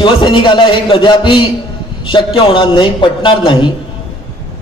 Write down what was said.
शिवसैनिकाला हे कदापि शक्य होणार नाही, पटणार नाही.